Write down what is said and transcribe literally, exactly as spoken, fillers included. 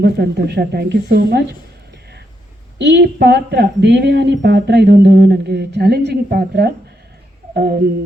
Santhosh. Thank you so much. ಈ ಪಾತ್ರ, ದೇವಯಾನಿ ಪಾತ್ರ, ಇದೊಂದು ನನಗೆ ಚಾಲೆಂಜಿಂಗ್ ಪಾತ್ರ. ಆಮ್,